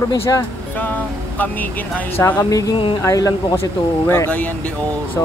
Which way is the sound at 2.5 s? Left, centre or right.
Left.